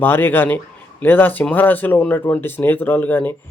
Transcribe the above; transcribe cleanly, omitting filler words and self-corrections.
భార్య కానీ, లేదా సింహరాశిలో ఉన్నటువంటి స్నేహితురాలు కానీ.